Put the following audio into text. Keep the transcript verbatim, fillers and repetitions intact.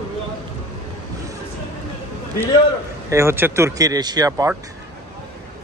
এই হচ্ছে তুর্কির Asia part.